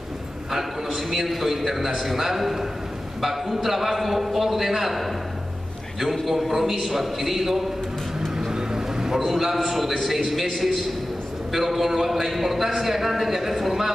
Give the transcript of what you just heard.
Al conocimiento internacional, bajo un trabajo ordenado de un compromiso adquirido por un lapso de 6 meses, pero con la importancia grande de haber formado.